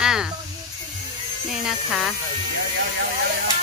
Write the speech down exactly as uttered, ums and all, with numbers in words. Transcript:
นี่นะคะ